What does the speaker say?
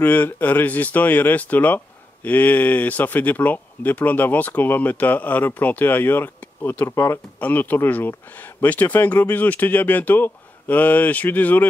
Plus résistants, ils restent là. Et ça fait des plants d'avance qu'on va mettre à replanter ailleurs, autre part, un autre jour. Ben, je te fais un gros bisou, je te dis à bientôt. Je suis désolé.